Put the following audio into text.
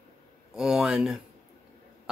On.